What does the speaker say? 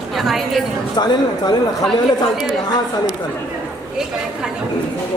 या आएंगे नहीं? चालेल ना, चालेल ना, खाली आले चालतील ना. हां, चालेल चालेल. एक लाइन खाली.